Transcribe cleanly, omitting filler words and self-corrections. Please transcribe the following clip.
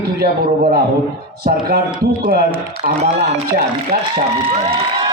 तुझ्या बरोबर आहोत, सरकार तू कर, आम्हाला आमचे अधिकार शाबूत पाहिजे.